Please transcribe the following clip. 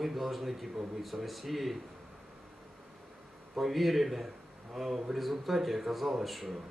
Мы должны типа быть с Россией. Поверили, а в результате оказалось, что